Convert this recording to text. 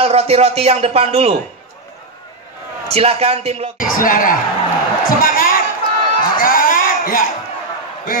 Roti-roti yang depan dulu. Silakan tim logistik, saudara. Sepakat? Sepakat? Ya.